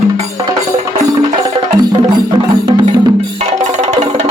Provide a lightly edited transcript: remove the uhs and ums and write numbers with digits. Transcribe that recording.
(no speech)